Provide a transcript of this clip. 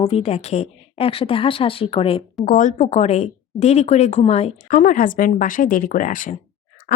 Movie দেখে, একসাথে হাসাহাসি করে, গল্প করে, দেরি করে ঘুমায়। আমার হাজব্যান্ড বাসায় দেরি করে আসেন।